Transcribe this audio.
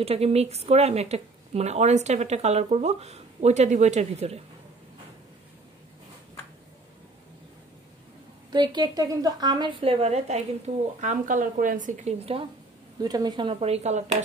দুটাকে মিক্স করে আমি একটা মানে অরেঞ্জ টাইপ একটা কালার করব, ওইটা দিব এটার ভিতরে। তো এই কেকটা কিন্তু আমের ফ্লেভারে, তাই কিন্তু আম কালার করে আনছি ক্রিমটা। দুইটা মেশানোর পরে এই কালারটা।